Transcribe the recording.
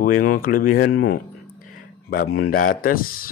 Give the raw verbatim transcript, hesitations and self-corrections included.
Mbue ngo kelebihenmu. Bamu ndates,